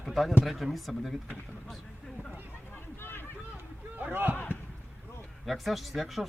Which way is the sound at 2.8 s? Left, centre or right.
Left.